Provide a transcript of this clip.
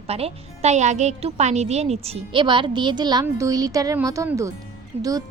পারে, তাই আগে একটু পানি দিয়ে নিচ্ছি। এবার দিয়ে দিলাম 2 লিটারের মতন দুধ। দুধ।